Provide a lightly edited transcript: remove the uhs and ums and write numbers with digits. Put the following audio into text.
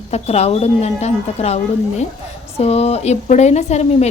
Crowd ఉందంటే అంత crowd ఉంది. సో ఎప్పుడైనా సరే మేము.